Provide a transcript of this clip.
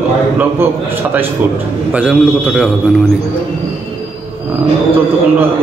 লগভগ 27 foot. বাজার মূল্য কত টাকা হবে আনুমানিক? 14-15।